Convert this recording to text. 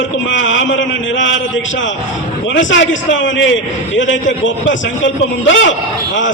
వరకు మా ఆమరణ నిరాహార దీక్ష కొనసాగిస్తామని ఏదైతే గొప్ప సంకల్పం ఉందో ఆ